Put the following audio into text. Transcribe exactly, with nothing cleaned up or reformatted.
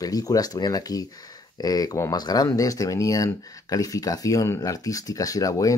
películas te venían aquí eh, como más grandes, te venían calificación, la artística si era buena.